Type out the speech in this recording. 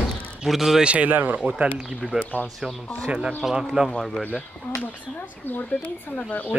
Burada da şeyler var. Otel gibi böyle pansiyonlu şeyler falan filan var böyle. Aa, baksana aşkım, orada da insanlar var.